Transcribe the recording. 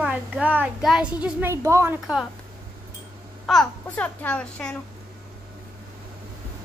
My God, guys, he just made ball in a cup. Oh, what's up, Tyler's channel?